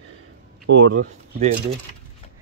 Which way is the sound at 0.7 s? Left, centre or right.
Right.